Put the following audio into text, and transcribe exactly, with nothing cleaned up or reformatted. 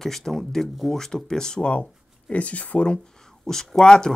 Questão de gosto pessoal. Esses foram os quatro.